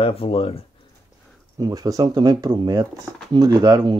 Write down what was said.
Traveler, uma expansão que também promete melhorar um